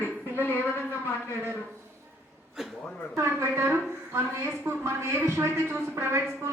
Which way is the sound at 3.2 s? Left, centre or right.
Right.